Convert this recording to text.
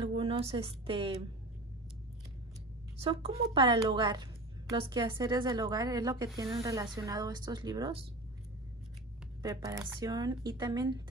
Algunos, son como para el hogar. Los quehaceres del hogar es lo que tienen relacionado estos libros. Preparación y también.